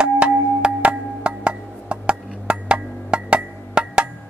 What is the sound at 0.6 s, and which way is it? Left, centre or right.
Music, centre.